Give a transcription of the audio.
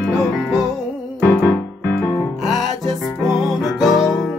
No more. I just wanna go.